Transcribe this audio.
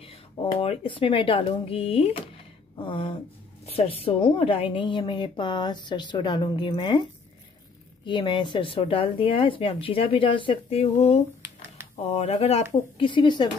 और इसमें मैं डालूंगी सरसों, राई नहीं है मेरे पास, सरसों डालूंगी मैं। ये मैं सरसों डाल दिया है। इसमें आप जीरा भी डाल सकते हो। और अगर आपको किसी भी सब्जी।